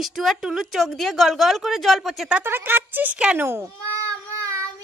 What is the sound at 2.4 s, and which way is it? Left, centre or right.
Speech, right.